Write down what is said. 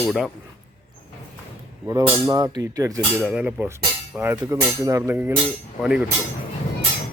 വിടാം. ഇവിടെ വന്നാൽ TT അടിച്ചേണ്ടി വരും, അതല്ല പ്രശ്നം. താഴത്തേക്ക് നോക്കി നടന്നെങ്കിൽ പണി കിട്ടും.